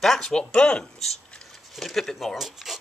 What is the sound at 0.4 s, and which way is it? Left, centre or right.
Speech, centre.